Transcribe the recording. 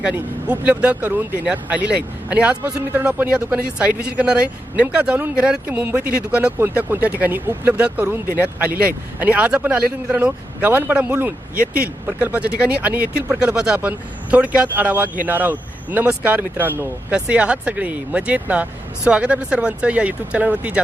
ठिकाणी उपलब्ध करून देण्यात आलेली आहेत. आणि आजपासून मित्रांनो, आपण या दुकानाची साईट व्हिजिट करणार आहे. नेमका जाणून घेणार आहेत की मुंबईतील ही दुकानं कोणत्या कोणत्या ठिकाणी उपलब्ध करून देण्यात आलेली आहेत. आणि आज आपण आलेलो मित्रांनो, गव्हाणपाडा मुलुंड येथील प्रकल्पाच्या ठिकाणी आणि येथील प्रकल्पाचा आपण थोडक्यात आढावा घेणार आहोत. नमस्कार मित्रांनो, कसे आहात सगळे? मजेत ना? स्वागत आहे आपल्या सर्वांचं या यूट्यूब चॅनलवरती.